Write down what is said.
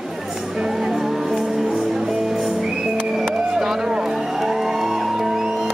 Start her off.